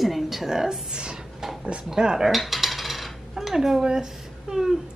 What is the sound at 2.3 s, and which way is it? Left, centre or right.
Coin, centre.